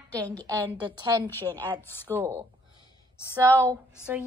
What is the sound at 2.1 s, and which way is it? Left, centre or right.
Speech, centre.